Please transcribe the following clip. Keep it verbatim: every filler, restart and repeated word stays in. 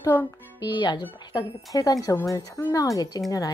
손톱이 아주 빨간, 빨간 점을 선명하게 찍는.